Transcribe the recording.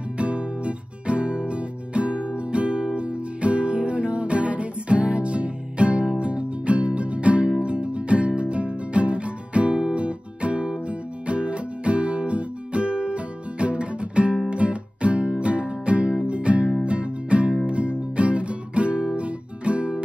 You know that it's magic.